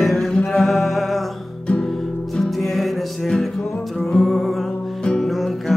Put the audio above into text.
Vendrá, tú tienes el control, nunca.